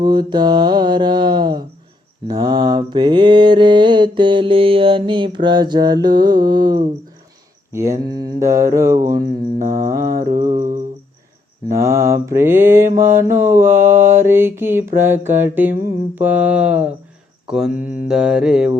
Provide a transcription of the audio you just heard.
చెబుతారా? నా పేరే తెలియని ప్రజలు ఎందరో ఉన్నారు. నా ప్రేమను వారికి ప్రకటింప కొందరే.